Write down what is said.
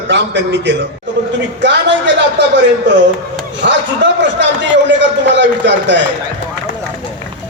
काम त्यांनी केलं. पण तुम्ही का नाही केलं आतापर्यंत, हा सुद्धा प्रश्न आमचे येवलेकर तुम्हाला विचारताय.